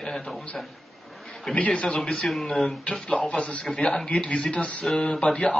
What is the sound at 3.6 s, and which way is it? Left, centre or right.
Speech, centre.